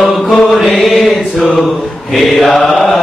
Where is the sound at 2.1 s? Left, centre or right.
Centre.